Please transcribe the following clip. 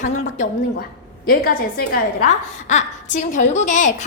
방향밖에 없는 거야. 여기까지 했을까요, 얘들아? 아, 지금 결국에.